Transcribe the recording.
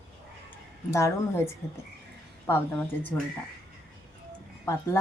দারুণ হয়েছে খেতে পাবদা মাছের ঝোলটা, পাতলা।